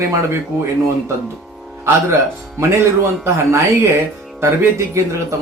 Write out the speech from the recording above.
ಮಾಡಬೇಕು ಎನ್ನುವಂಥದ್ದು. ಆದ್ರ ಮನೆಯಲ್ಲಿರುವಂತಹ ನಾಯಿಗೆ ತರಬೇತಿ ಕೇಂದ್ರ.